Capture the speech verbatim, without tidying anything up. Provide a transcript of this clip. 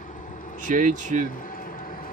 Și aici.